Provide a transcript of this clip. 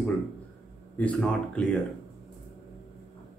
Is not clear.